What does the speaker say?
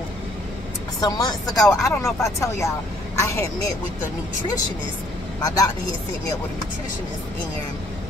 Some months ago, I don't know if I told y'all, I had met with the nutritionist. My doctor had set me up with a nutritionist, and